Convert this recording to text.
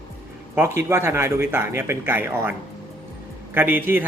เพราะคิดว่าทนายโนบิตะเนี่ยเป็นไก่อ่อน คดีที่